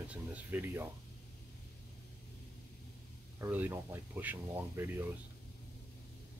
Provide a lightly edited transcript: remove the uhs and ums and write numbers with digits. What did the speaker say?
In this video. I really don't like pushing long videos.